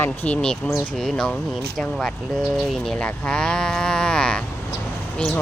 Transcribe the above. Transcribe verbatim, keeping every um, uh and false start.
านคลินิกมือถือหนองหินจังหวัดเลยนี่แหละค่ะ มี